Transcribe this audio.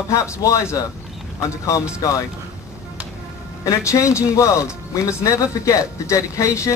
Perhaps wiser under calmer sky. In a changing world, we must never forget the dedication.